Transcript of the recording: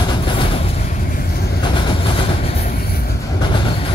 (no speech)